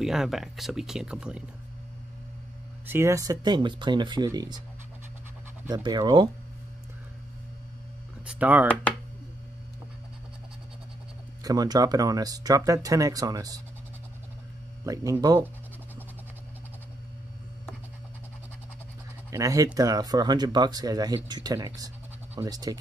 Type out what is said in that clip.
We got it back, so we can't complain. See, that's the thing with playing a few of these. The barrel. Star. Come on, drop it on us. Drop that 10x on us. Lightning bolt. And I hit, for 100 bucks, guys, I hit two 10x on this ticket.